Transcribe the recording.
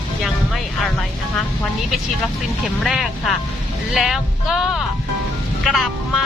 ยังไม่อะไรนะคะ วันนี้ไปฉีดวัคซีนเข็มแรกค่ะ แล้วก็ กลับมา